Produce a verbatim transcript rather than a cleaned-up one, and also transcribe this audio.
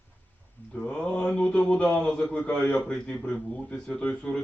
Дану та Водана закликаю я прийти прибути, святой.